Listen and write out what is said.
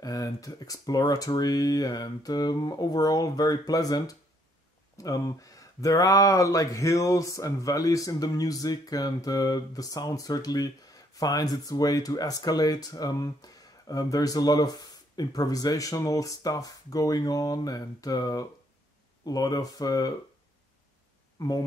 and exploratory and overall very pleasant. There are like hills and valleys in the music, and the sound certainly finds its way to escalate. There's a lot of improvisational stuff going on and a lot of moments.